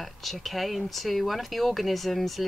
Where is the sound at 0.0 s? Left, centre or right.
Centre.